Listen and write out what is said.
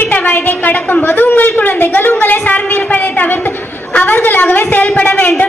வயதை கடக்கும் போது உங்கள் குழந்தைகள் உங்களை சார்ந்திருப்பதை தவிர்த்து அவர்களாகவே செயல்பட வேண்டும்.